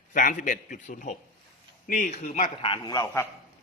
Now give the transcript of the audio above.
31.06 นี่คือมาตรฐานของเราครับ